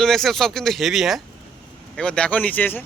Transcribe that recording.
Excel সব কিন্তু heavy. হ্যাঁ, একবার দেখো নিচে এসে।